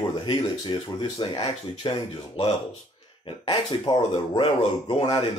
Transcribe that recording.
Where the helix is, where this thing actually changes levels. And actually part of the railroad going out into